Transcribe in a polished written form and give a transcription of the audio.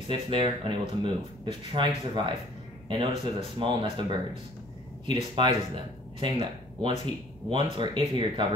Sits there, unable to move, just trying to survive, and notices a small nest of birds. He despises them, saying that once or if he recovers,